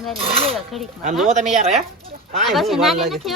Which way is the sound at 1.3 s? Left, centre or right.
Right.